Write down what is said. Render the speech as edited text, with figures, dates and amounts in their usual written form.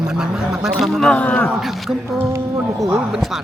มันมันมากมากมากมากมาก Come on. โอ้โหมันปาด